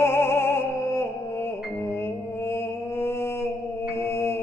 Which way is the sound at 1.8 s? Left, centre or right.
Left.